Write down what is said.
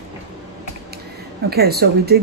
Okay, so we did